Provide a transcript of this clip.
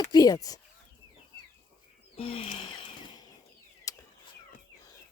Капець.